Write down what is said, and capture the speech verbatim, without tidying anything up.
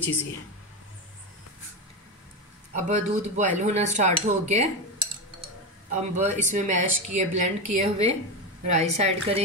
चीज़ें हैं। अब दूध बॉयल होना स्टार्ट हो गया। अब इसमें मैश किए, ब्लेंड किए हुए राइस ऐड करें।